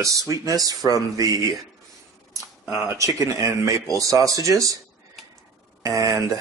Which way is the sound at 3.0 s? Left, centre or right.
Right.